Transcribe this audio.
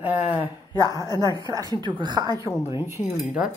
Ja, en dan krijg je natuurlijk een gaatje onderin, zien jullie dat?